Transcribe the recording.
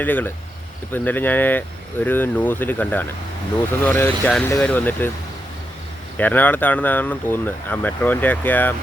ചാനലുകൾ ഇപ്പോൾ ഇന്നലെ ഞാൻ ഒരു ന്യൂസിൽ കണ്ടതാണ്. ന്യൂസെന്ന് പറഞ്ഞ ഒരു ചാനലുകാർ വന്നിട്ട് എറണാകുളത്താണെന്നാണെന്ന് തോന്നുന്നത്. ആ മെട്രോന്റെയൊക്കെ ആ